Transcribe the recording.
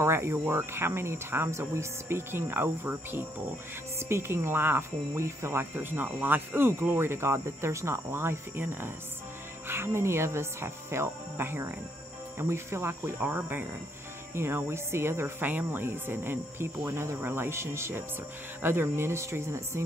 Or at your work, how many times are we speaking over people, speaking life when we feel like there's not life? Ooh, glory to God that there's not life in us. How many of us have felt barren and we feel like we are barren? You know, we see other families and people in other relationships or other ministries, and it seems